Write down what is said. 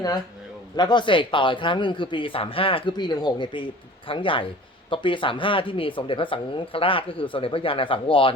นะ แล้วก็เสกต่ออีกครั้งหนึ่งคือปี 35 คือปี 16เนี่ยปีครั้งใหญ่ต่อปี 35 ที่มีสมเด็จพระสังฆราชก็คือสมเด็จพระญาณสังวร